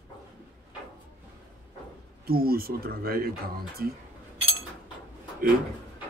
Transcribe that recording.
Tout son travail est garanti et